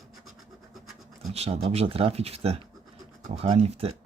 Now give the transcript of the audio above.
To trzeba dobrze trafić w te, kochani, w te.